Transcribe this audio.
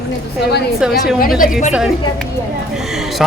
ઉત્સવ છે, હું ભૂલી ગઈ, સોરી.